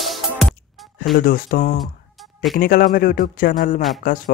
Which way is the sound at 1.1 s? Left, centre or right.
Left.